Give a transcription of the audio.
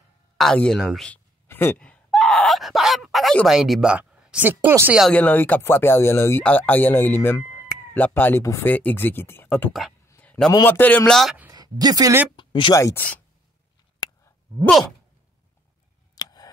Ariel Henry. Bagay yo pa gen deba. Se konseye Ariel Henry k ap frape Ariel Henry, Ariel Henry li menm, l ap pale pou fè egzekite. Antouka, nan moman w ap tande m la, Guy Philippe, misye Ayiti. Bon!